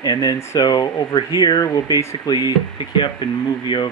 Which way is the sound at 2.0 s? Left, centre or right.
Left.